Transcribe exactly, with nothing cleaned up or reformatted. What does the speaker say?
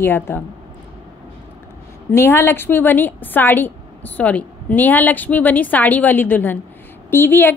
किया था। नेहा लक्ष्मी बनी साड़ी सॉरी नेहा लक्ष्मी बनी साड़ी वाली दुल्हन। टीवी।